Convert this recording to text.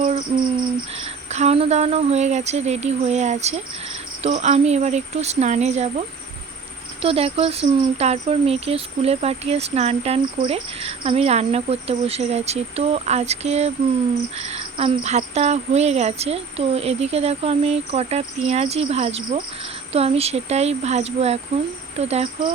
ওর খাওয়ানো দাওয়ানো হয়ে গেছে, রেডি হয়ে আছে। তো আমি এবার একটু স্নানে যাব। তো দেখো, তারপর মেয়েকে স্কুলে পাঠিয়ে স্নান টান করে আমি রান্না করতে বসে গেছি। তো আজকে ভাতটা হয়ে গেছে। তো এদিকে দেখো আমি কটা পেঁয়াজি ভাজবো, তো আমি সেটাই ভাজবো এখন। তো দেখো।